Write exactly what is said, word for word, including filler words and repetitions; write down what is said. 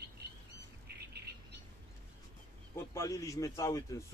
Podpaliliśmy cały ten